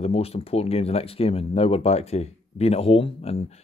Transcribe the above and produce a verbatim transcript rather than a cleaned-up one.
The most important game is the next game, and now we're back to being at home and.